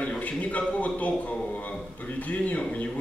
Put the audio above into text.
В общем, никакого токового поведения у него.